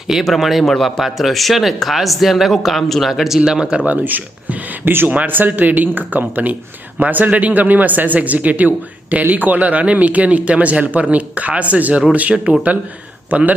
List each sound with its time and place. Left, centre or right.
0.3 s speech: centre
0.6 s speech: centre
3.8 s a man's voice: right